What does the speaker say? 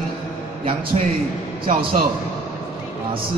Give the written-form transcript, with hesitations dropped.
杨翠教授，是。